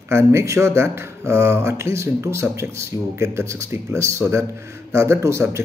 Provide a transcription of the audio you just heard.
And make sure that at least in two subjects you get that 60 plus, so that the other two subjects